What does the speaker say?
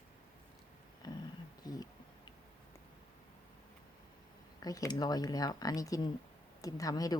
กรีด ก็เห็นรอยอยู่แล้ว อันนี้จินทำให้ดู